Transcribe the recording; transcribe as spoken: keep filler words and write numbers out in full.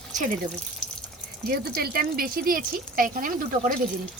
ছেড়ে দেবো। যেহেতু তেলটা আমি বেশি দিয়েছি, তাই এখানে আমি দুটো করে ভেজে নিচ্ছি।